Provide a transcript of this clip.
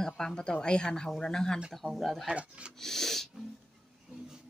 ꯑꯄꯥꯝꯕ ꯇꯧꯔꯣ꯫ ꯑꯩ ꯍꯥꯟꯅ ꯍꯧꯔꯥ, ꯅꯪ ꯍꯥꯟꯅ ꯇꯧꯍꯧꯔꯥ, ꯑꯗꯣ ꯍꯥꯏꯔꯛꯑꯣ꯫